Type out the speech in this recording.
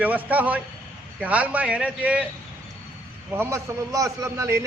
વ્યવસ્થા હોય કે હાલમાં એને જે મોહમ્મદ સલ્લલ્લાહુ અલૈહિ વસલ્લમના લઈને.